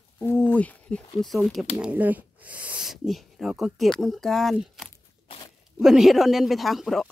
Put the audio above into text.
อุ้ย นี่คุณทรงเก็บใหญ่เลย นี่เราก็เก็บเหมือนกัน วันนี้เราเน้นไปทางเปราะ